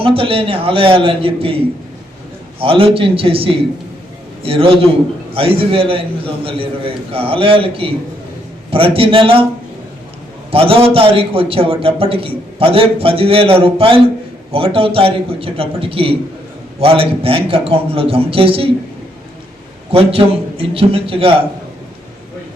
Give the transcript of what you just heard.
స్తోమత లేని ఆలయాలని చెప్పి ఆలోచన చేసి ఈరోజు 5821 ఆలయాలకి ప్రతి నెల 10వ తారీఖు వచ్చేటప్పటికి 10,000 రూపాయలు 1వ తారీఖు వచ్చేటప్పటికి వాళ్ళకి బ్యాంక్ అకౌంట్లో జమ చేసి కొంచెం ఇంచుమించుగా.